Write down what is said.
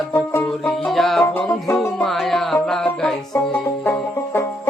করিয়া বন্ধু মায়া লাগাইছে।